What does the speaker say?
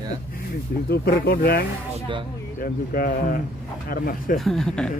Youtuber kondang dan juga armada.